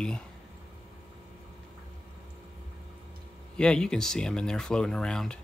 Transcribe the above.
Yeah, you can see them in there floating around.